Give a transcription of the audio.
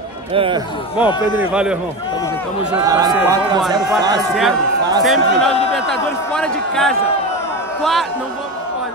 É. Bom, Pedrinho, valeu, irmão. Tamo junto, parceiro. 4-0, 4-0, semifinal de Libertadores fora de casa. Não vou.